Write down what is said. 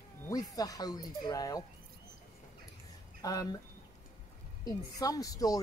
With the Holy Grail. In some stories,